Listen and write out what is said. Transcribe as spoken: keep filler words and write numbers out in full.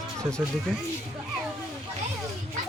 শেষের দিকে।